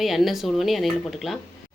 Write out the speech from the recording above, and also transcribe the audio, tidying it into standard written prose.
எண்ணெய் சூடு பண்ணி எண்ணெயில் போட்டுக்கலாம்.